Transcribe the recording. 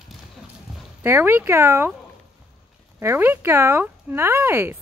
There we go. There we go. Nice.